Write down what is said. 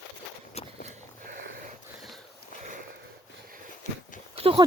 Хто хоче?